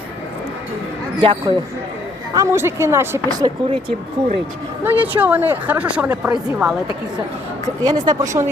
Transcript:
Дякую. А мужики наші пішли курити і курить. Ну нічого, вони хорошо, що вони прозівали. Такі, я не знаю, про що вони.